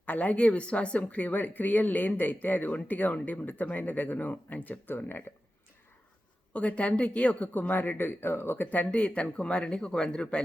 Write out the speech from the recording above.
అలాగే విశ్వాసం క్రియలు లేనిదైతే అది ఒంటిగా ఉండి మృతమైనదగును అని చెప్తూ ఉన్నాడు. ఒక తండ్రికి ఒక కుమారుడు, ఒక తండ్రి తన కుమారునికి ఒక 100 రూపాయలు.